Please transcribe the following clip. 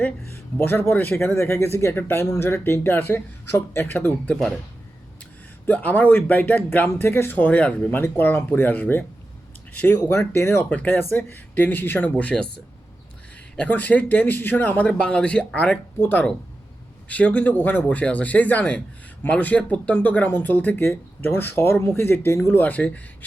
বসার পরে সেখানে দেখা গেছে কি একটা টাইম অনুসারে ট্রেনটা আসে, সব একসাথে উঠতে পারে। তো আমার ওই বাইটা গ্রাম থেকে শহরে আসবে, মানে কুয়ালালামপুরে আসবে। সেই ওখানে ট্রেনের অপেক্ষায় আছে, ট্রেন স্টেশনে বসে আছে। এখন সেই ট্রেন স্টেশনে আমাদের বাংলাদেশি আরেক প্রতারক, সেও কিন্তু ওখানে বসে আছে। সেই জানে মালয়েশিয়ার প্রত্যন্ত গ্রাম অঞ্চল থেকে যখন শহরমুখী যে ট্রেনগুলো আসে।